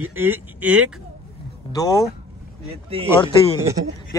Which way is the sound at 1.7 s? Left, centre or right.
Centre.